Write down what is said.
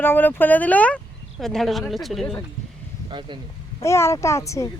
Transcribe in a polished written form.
না বলে ফেলে দিল, ঢেঁড়সগুলো চুরি করে। এই আর একটা আছে।